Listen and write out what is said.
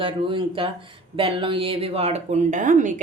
ఇంకా బెల్లం ఏవి వాడకుండా మీకు.